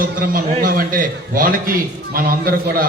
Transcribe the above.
మనం ఉన్నామంటే వాళ్ళకి మనం అందరూ కూడా.